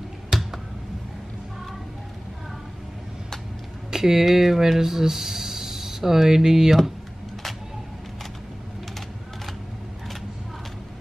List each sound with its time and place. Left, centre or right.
0.3 s finger snapping: centre
3.9 s speech: centre